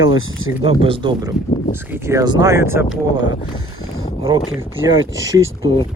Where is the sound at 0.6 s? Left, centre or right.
Right.